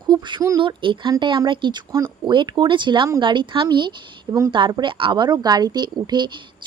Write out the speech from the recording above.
খুব সুন্দর। এখানটায় আমরা কিছুক্ষণ ওয়েট করেছিলাম গাড়ি থামিয়ে এবং তারপরে আবারও গাড়িতে উঠে।